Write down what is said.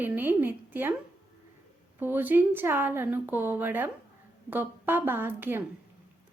నిత్యం పూజించాలనుకోవడం గొప్ప భాగ్యం.